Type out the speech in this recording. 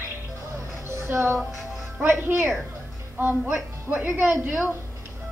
So right here, what you're gonna do.